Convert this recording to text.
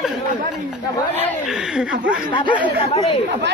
Tabari.